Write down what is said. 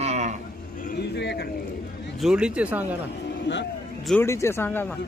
जोडीचे सांगा ना, जोडीचे सांगा ना.